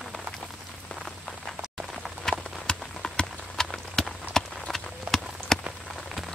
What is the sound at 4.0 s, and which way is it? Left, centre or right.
Walk, centre.